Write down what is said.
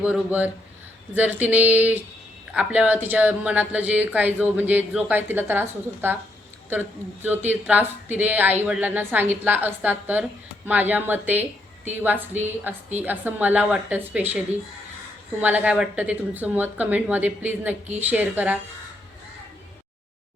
बरोबर. जर तिने आपल्या तिच्या मनातलं जे काय जो म्हणजे जो काय तिला त्रास होत होता, तर जो ती त्रास तिने आईवडिलांना सांगितला असता तर माझ्या मते ती वाचली असती असं मला वाटतं स्पेशली. तुम्हाला काय वाटतं ते तुमचं मत कमेंटमध्ये प्लीज नक्की शेअर करा.